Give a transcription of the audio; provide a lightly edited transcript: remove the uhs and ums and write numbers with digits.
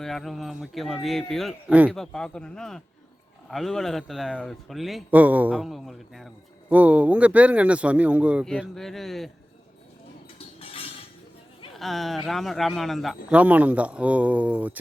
யாரும் முக்கியமாக விஐபிகள் கண்டிப்பாக பார்க்கணுன்னா அலுவலகத்தில் சொல்லி அவங்க உங்களுக்கு நேரம் கொடுத்துருவாங்க. ஓ, உங்கள் பேருங்க என்ன சுவாமி? உங்கள் என் பேர் ராமானந்தா. ராமானந்தா. ஓ.